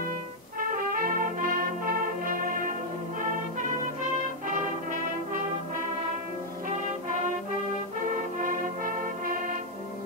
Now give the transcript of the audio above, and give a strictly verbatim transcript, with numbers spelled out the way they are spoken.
(no speech)